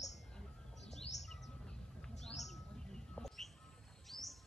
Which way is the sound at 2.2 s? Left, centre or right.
Centre.